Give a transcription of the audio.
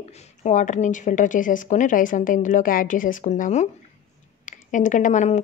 Water నుంచి filter చేసేసుకొని rice అంతా ఇందులోకి యాడ్ చేసేసుకుందాము. ఎందుకంటే మనం